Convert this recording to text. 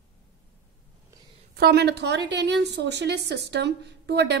From an authoritarian socialist system to a